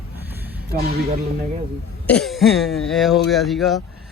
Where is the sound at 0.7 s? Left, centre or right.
Right.